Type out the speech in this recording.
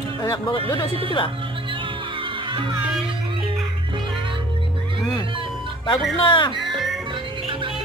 Enak banget. Duduk situ sudah. Bagus nah.